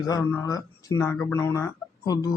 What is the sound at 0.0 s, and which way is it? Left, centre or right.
Speech, centre.